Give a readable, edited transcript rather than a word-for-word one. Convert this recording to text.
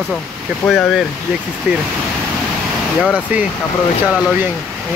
Que puede haber y existir. Y ahora sí, aprovecharlo bien.